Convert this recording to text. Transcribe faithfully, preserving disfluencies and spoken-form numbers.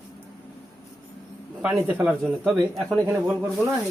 পানিতে ফেলার জন্য। তবে এখন এখানে বল করবো না।